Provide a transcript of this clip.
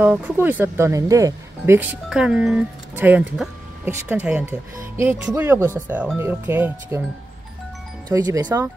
크고 있었던 애인데 멕시칸 자이언트인가? 멕시칸 자이언트. 얘 죽으려고 했었어요. 근데 이렇게 지금 저희 집에서.